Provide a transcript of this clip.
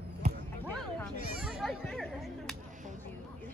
I can't promise. Hold you.